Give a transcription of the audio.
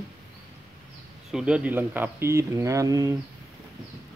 Sudah dilengkapi dengan